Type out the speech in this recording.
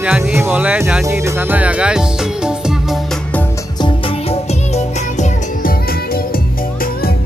Nyanyi boleh nyanyi di sana ya guys.